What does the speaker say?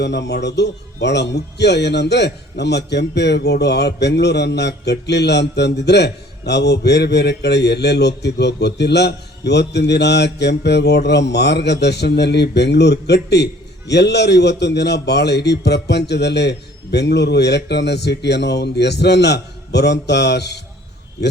ಮಾಡೋದು ಬಹಳ ಮುಖ್ಯ. ಏನಂದರೆ, ನಮ್ಮ ಕೆಂಪೇಗೌಡ ಆ ಬೆಂಗಳೂರನ್ನು ಕಟ್ಟಲಿಲ್ಲ ಅಂತಂದಿದ್ರೆ ನಾವು ಬೇರೆ ಬೇರೆ ಕಡೆ ಎಲ್ಲೆಲ್ಲಿ ಹೋಗ್ತಿದ್ವೋ ಗೊತ್ತಿಲ್ಲ. ಇವತ್ತಿನ ದಿನ ಕೆಂಪೇಗೌಡರ ಮಾರ್ಗದರ್ಶನದಲ್ಲಿ ಬೆಂಗಳೂರು ಕಟ್ಟಿ ಎಲ್ಲರೂ ಇವತ್ತಿನ ದಿನ ಭಾಳ ಇಡೀ ಪ್ರಪಂಚದಲ್ಲೇ ಬೆಂಗಳೂರು ಎಲೆಕ್ಟ್ರಾನಿಕ್ ಸಿಟಿ ಅನ್ನೋ ಒಂದು ಹೆಸರನ್ನು ಬರುವಂಥ.